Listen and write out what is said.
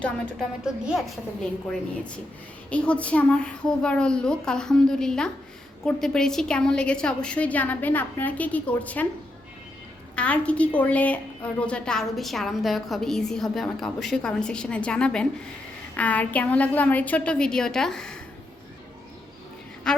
Tomato দিয়ে একসাথে blend করে নিয়েছি। এই হচ্ছে আমার ওভারঅল লুক। আলহামদুলিল্লাহ করতে পেরেছি। কেমন লেগেছে অবশ্যই জানাবেন। আপনারা কে কী করছেন আর কি কি করলে রোজাটা আরও বেশি আরামদায়ক হবে, ইজি হবে, আমাকে অবশ্যই কমেন্ট সেকশনে জানাবেন। আর কেমন লাগলো আমার এই ছোট্ট ভিডিওটা। আর